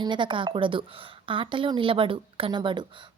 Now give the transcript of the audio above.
బలహీనత కాకూడదు. ఆటలో నిలబడు, కనబడు.